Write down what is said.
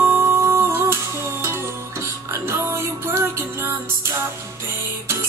I know you're working non-stop, baby.